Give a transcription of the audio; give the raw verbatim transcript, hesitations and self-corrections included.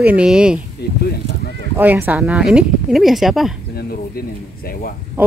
Ini. Itu yang sana tuh. Oh, yang sana. Ini ini punya siapa? Punya Nurudin ini, sewa. Oh.